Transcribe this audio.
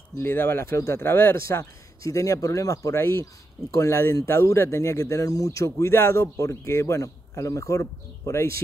Le daba la flauta traversa. Si tenía problemas por ahí con la dentadura, tenía que tener mucho cuidado porque, bueno, a lo mejor por ahí.